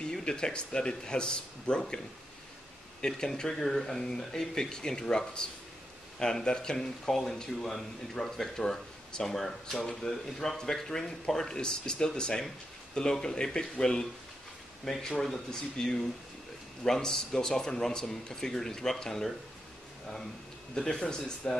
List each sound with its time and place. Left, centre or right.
0.0 s speech: centre
3.0 s speech: centre
20.7 s speech: centre